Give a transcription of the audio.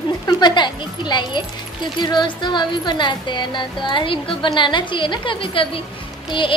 बना के खिलाइए, क्योंकि रोज़ तो हम ही बनाते हैं ना, तो आज इनको बनाना चाहिए ना कभी कभी। तो ये।